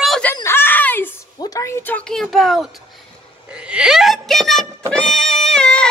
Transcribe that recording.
Frozen ice! What are you talking about? It cannot be!